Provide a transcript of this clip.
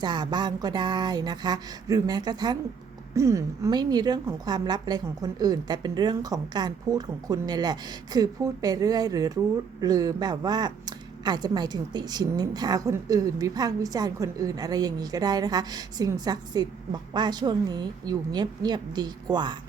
จาบ้างก็ได้นะคะ หรือแม้กระทั่ง ไม่มีเรื่องของความลับอะไรของคนอื่น แต่เป็นเรื่องของการพูดของคุณเนี่ยแหละ คือพูดไปเรื่อยหรือรู้หรือแบบว่าอาจจะหมายถึงติฉินนินทาคนอื่น วิพากษ์วิจารณ์คนอื่นอะไรอย่างนี้ก็ได้นะคะ สิ่งศักดิ์สิทธิ์บอกว่าช่วงนี้อยู่เงียบๆดีกว่า